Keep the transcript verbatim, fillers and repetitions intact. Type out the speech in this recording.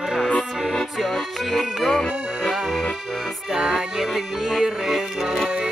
Расцветет черемуха, станет мир иной.